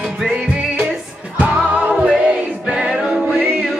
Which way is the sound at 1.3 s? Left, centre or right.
Right.